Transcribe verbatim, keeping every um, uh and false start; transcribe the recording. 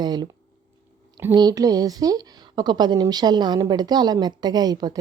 నీటిలో వేసి ఒక పది నిమిషాలు నానబెడితే అలా మెత్తగా అయిపోతాయి.